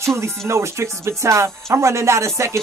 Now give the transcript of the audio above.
Truly see no restrictions but time. I'm running out of second.